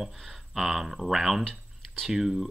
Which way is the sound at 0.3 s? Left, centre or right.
Centre.